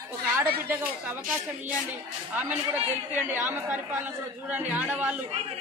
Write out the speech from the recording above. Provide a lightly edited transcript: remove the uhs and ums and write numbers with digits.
ఒక ఆడబిడ్డగా ఒక అవకాశం ఇవ్వండి, ఆమెను కూడా గెలిపియండి, ఆమె పరిపాలన కూడా చూడండి. ఆడవాళ్ళు.